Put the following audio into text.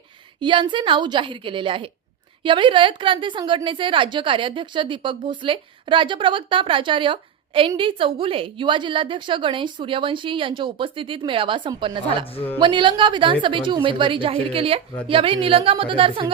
यांचे नाव जाहीर केलेले आहे. यावेळी रयत क्रांती संघटनेचे राज्य कार्याध्यक्ष दीपक भोसले, राज्य प्रवक्ता प्राचार्य ND Chougule, युवा जिल्हाध्यक्ष गणेश सूर्यवंशी यांच्या उपस्थितीत मेळावा संपन्न झाला व निलंगा विधानसभेची उमेदवारी जाहीर केली आहे. यावेळी निलंगा मतदारसंघ.